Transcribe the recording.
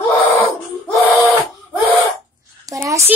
But I see.